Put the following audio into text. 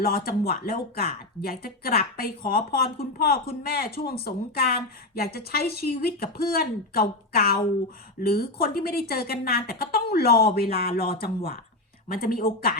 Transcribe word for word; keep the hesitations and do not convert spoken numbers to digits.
รอจังหวะและโอกาส อยากจะกลับไปขอพรคุณพ่อคุณแม่ช่วงสงกรานต์อยากจะใช้ชีวิตกับเพื่อนเก่าๆ หรือคนที่ไม่ได้เจอกันนาน แต่ก็ต้องรอเวลารอจังหวะ มันจะมีโอกาส